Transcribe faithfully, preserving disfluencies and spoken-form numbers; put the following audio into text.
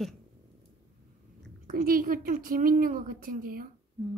근데 이거 좀 재밌는 것 같은데요? 음.